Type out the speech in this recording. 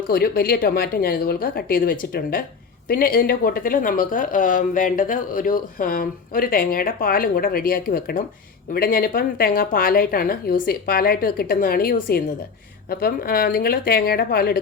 ഒരു വലിയ tomato ഞാനിതുപോലെ cut ചെയ്ത് വെച്ചിട്ടുണ്ട്. പിന്നെ ഇതിന്റെ കൂട്ടത്തിൽ നമുക്ക് വേണ്ടത് ഒരു തേങ്ങയുടെ പാലും കൂടെ റെഡിയാക്കി വെക്കണം. ഇവിടെ ഞാനിപ്പം തേങ്ങ പാലായിട്ടാണ് കിട്ടുന്നതാണ് യൂസ് ചെയ്യുന്നത്. അപ്പം നിങ്ങൾ തേങ്ങയുടെ പാൽ.